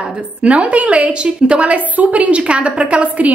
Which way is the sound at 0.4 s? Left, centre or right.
Right.